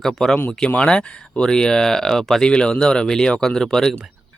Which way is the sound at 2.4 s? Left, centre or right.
Left.